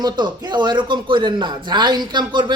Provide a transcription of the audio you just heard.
মতো কেউ এরকম কইরেন না, যা ইনকাম করবেন।